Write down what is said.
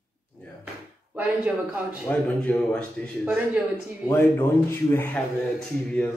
Yeah. Why don't you have a couch? Why don't you ever wash dishes? Why don't you have a TV? Why don't you have a TV as